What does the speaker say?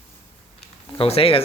เขาใส่กับ